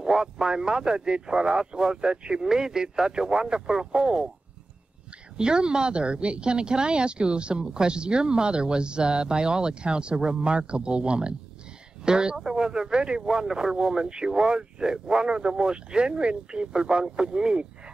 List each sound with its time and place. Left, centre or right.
0.0 s speech: right
5.4 s speech: right